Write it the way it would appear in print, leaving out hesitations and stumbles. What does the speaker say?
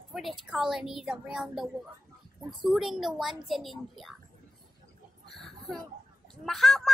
British colonies around the world, including the ones in India. Mahatma